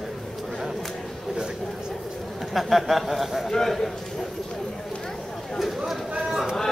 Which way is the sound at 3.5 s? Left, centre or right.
Centre.